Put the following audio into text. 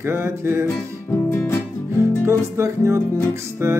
Скатерть, то вздохнет не кстати.